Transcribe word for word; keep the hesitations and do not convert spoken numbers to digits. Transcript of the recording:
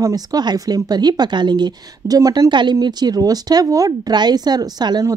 हम इसको high flame पर ही पका लेंगे। जो मटन काली मिर्ची रोस्ट है वो ड्राई सा सालन होता।